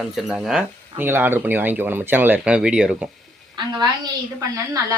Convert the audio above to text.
அனுப்பிச்சிருந்தாங்க. நீங்களும் ஆர்டர் பண்ணி வாங்கிக்கோங்க. நம்ம சேனலில் இருக்கிற வீடியோ இருக்கும். அங்கே வாங்கி இது பண்ணு நல்லா.